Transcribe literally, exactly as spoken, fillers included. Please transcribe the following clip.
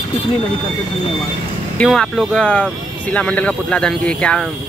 टिप्पणी नहीं करते। धन्यवाद। क्यों आप लोग शीला मंडल का पुतला दहन किए, क्या?